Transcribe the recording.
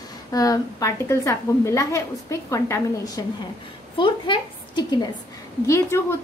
Particles आपको मिला है उस पर कंटामिनेशन है। फोर्थ है स्टिकीनेस। ये जो होता